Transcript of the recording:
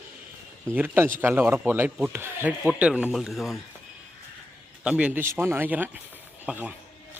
கொஞ்சம் இருட்டாந்துச்சு காலைல வரப்போ. லைட் போட்டே இருக்கும் நம்மளுது. இது வாங்க. தம்பி எந்திரிச்சுப்பான்னு நினைக்கிறேன், பார்க்கலாம்.